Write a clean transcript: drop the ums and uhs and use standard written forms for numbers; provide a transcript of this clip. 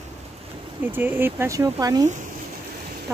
এই যে এই পাশেও পানি।